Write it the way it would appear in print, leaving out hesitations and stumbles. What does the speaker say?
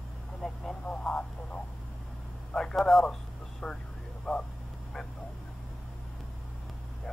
The McMinnville Hospital. I got out of the surgery about midnight.